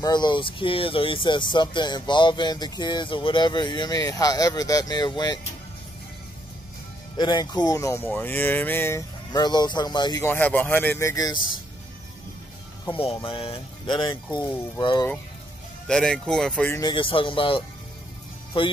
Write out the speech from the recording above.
Merlo's kids, or he said something involving the kids or whatever, you know what I mean? However that may have went, it ain't cool no more, you know what I mean? Merlo talking about he gonna have 100 niggas. Come on, man. That ain't cool, bro. That ain't cool. And for you niggas talking about, for you